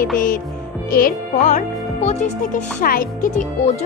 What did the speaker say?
এদের। এরপর 25 থেকে 60 কেজি ওজন।